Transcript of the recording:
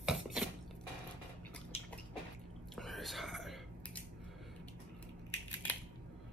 It's hot.